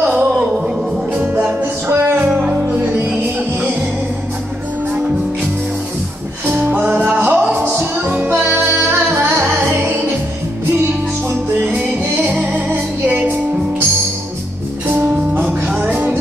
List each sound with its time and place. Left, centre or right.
0.0 s a sound: right
1.1 s music: right
1.9 s music: right
2.5 s music: right
6.4 s music: right
12.5 s music: right
15.8 s music: right